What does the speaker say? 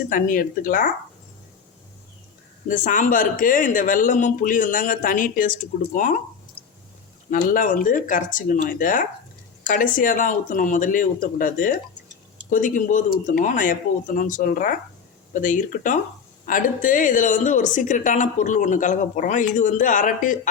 தண்ணி எடுத்துக்கலாம். இந்த சாம்பாருக்கு இந்த வெல்லமும் புளியும் தாங்க தனி டேஸ்ட் கொடுக்கும். நல்லா வந்து கரைச்சிக்கணும். இதை கடைசியாக தான் ஊற்றணும், முதல்ல ஊற்றக்கூடாது. கொதிக்கும் போது ஊற்றணும். நான் எப்போ ஊற்றணும்னு சொல்கிறேன். இப்போ இதை இருக்கட்டும். அடுத்து இதில் வந்து ஒரு சீக்ரெட்டான பொருள் ஒன்று கலக்க போகிறோம். இது வந்து அரை.